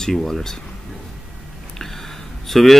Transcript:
Wallets. So where